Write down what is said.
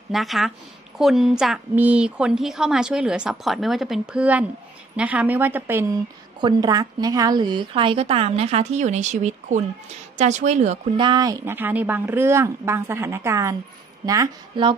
นะคะ คุณจะมีคนที่เข้ามาช่วยเหลือ support ไม่ว่าจะเป็นเพื่อนนะคะ ไม่ว่าจะเป็นคนรักนะคะ หรือใครก็ตามนะคะ ที่อยู่ในชีวิตคุณจะช่วยเหลือคุณได้นะคะ ในบางเรื่องบางสถานการณ์นะแล้ว